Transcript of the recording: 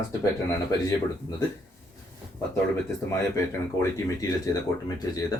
Last pattern ആണ് പരിചയപ്പെടുത്തുന്നത്. 10ഓളം വ്യത്യസ്തമായ pattern, quality material ചെയ്ത, കോട്ടൺ മെറ്റീരിയൽ ചെയ്ത.